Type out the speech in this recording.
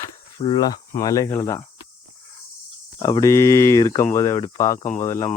ஃபுல்லாக மலைகள் தான். அப்படி இருக்கும்போது அப்படி பார்க்கும்போதெல்லாம்.